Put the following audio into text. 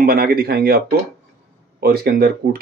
बना के दिखाएंगे आपको और इसके अंदर कूट।